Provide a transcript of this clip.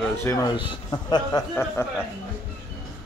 Zimmers.